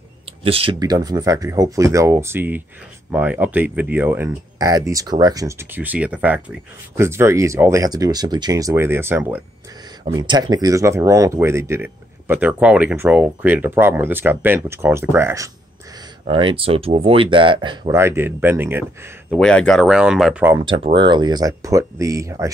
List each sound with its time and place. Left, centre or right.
0.4 s speech: right
16.3 s speech: right
19.3 s speech: centre
20.6 s speech: right